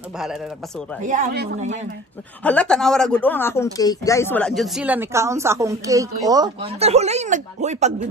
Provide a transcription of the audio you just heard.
Bahala na ng basura. Hayaan mo na yan. Hala, tanawa ra gud oh, ang akong cake, guys. Wala jud sila ni kaon sa akong cake, oh. Pero hulay nag huy pag.